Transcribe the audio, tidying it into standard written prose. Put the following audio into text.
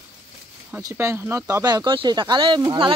Họ chỉ bên nó tỏ bên có sự đặc đấy một.